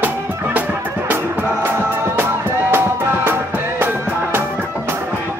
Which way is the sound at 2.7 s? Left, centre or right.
Right.